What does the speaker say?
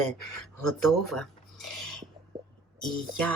Готова. І я